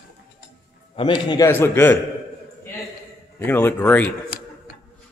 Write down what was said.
I'm making you guys look good. Yeah. You're gonna look great.